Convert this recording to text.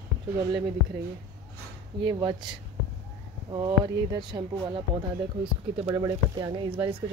जो गमले में दिख रही है, ये वच। और ये इधर शैम्पू वाला पौधा देखो, इसको कितने बड़े बड़े पत्ते आ गए। इस बार इसको।